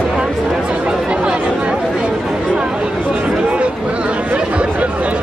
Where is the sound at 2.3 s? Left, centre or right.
Right.